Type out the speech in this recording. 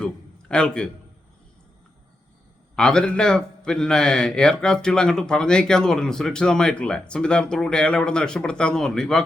അയാൾക്ക് അവരുടെ പിന്നെ എയർക്രാഫ്റ്റുകൾ അങ്ങോട്ട് പറഞ്ഞേക്കാന്ന് പറഞ്ഞു, സുരക്ഷിതമായിട്ടുള്ള സംവിധാനത്തോടുകൂടി അയാളെ അവിടെ നിന്ന് രക്ഷപ്പെടുത്താമെന്ന് പറഞ്ഞു.